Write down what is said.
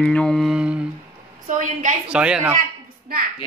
Yung So yun guys, ubos na So, ayan, oh. yan. Ubos na.